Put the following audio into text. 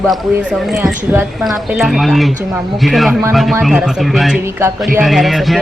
બાપુએ સૌને આશીર્વાદ પણ આપેલા હતા. જેમાં મુખ્ય મહેમાનોમાં ધારાસભ્ય જેવી કાકડિયા, ધારાસભ્ય.